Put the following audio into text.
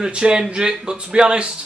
Going to change it, but to be honest,